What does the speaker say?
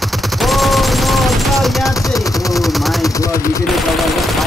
Oh no, र यहाँ चाहिँ ओ my God, निकै नै जबरजस्त।